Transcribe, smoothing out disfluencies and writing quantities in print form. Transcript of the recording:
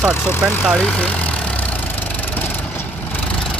745 है।